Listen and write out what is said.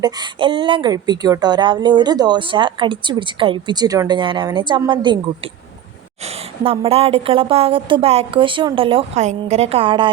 എല്ലാം കഴിപ്പിക്കും കേട്ടോ. രാവിലെ ഒരു ദോശ കടിച്ചു പിടിച്ച് കഴിപ്പിച്ചിട്ടുണ്ട് ഞാൻ അവനെ, ചമ്മന്തിയും കൂട്ടി. നമ്മുടെ അടുക്കള ഭാഗത്ത് ബാക്ക് വശം ഉണ്ടല്ലോ, ഭയങ്കര കാടായി.